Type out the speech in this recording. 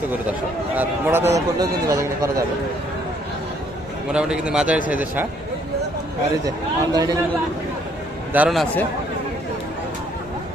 গরু দর্শক, আর মোটা তাজা করলেও কিন্তু বাজার করা যাবে। মোটামুটি কিন্তু মাঝারি সাইজের সার। আর এই যে আমদানিটা কিন্তু দারুণ আছে।